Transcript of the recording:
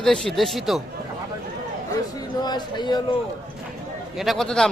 দেশি, দেশি তো। এটা কত দাম?